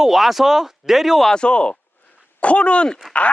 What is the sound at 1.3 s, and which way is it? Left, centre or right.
Speech, left.